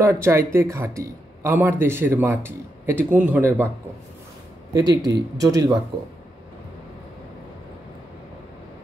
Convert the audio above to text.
চাইতে খাঁটি আমার দেশের মাটি, এটি কোন ধরনের বাক্য? এটি একটি জটিল বাক্য।